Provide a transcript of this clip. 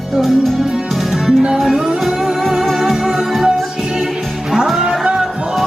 나는 다시.